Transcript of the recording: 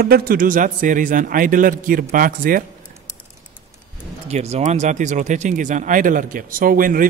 Order to do that, there is an idler gear back there. Gear, the one that is rotating is an idler gear. So when